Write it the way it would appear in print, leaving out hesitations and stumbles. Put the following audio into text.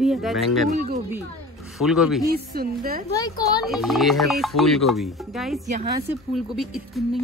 बैंगन, फूल गोभी, फूल गोभी इतनी सुंदर। भाई कौन? ये है फूल गोभी। गाइस यहाँ से फूल गोभी इतनी।